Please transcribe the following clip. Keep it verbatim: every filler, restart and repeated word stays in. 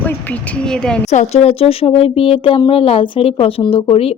ওই পিঠে ইয়ে দেয়নি। সচরাচর সবাই বিয়েতে আমরা লাল শাড়ি পছন্দ করি।